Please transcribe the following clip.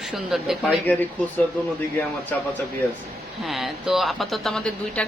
সুন্দর দেখুন। পাইকারি খুচরা দোনো দিকে আমার চাপাচাপি আছে। হ্যাঁ, তো আপাতত আমাদের দুইটা।